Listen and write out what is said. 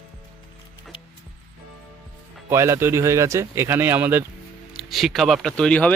কয়লা তৈরি হয়ে গেছে, এখানেই আমাদের শিক কাবাবটা তৈরি হবে।